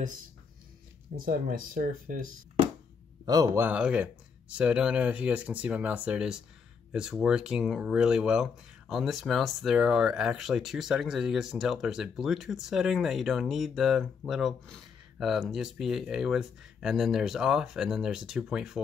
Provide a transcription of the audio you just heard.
This inside my Surface. Oh wow, okay. So I don't know if you guys can see my mouse, there it is. It's working really well. On this mouse, there are actually two settings, as you guys can tell. There's a Bluetooth setting that you don't need the little USB-A with, and then there's off, and then there's a 2.4.